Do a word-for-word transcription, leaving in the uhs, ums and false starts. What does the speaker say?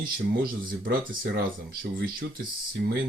Можуть зібратися разом, щоб відчути сімейний.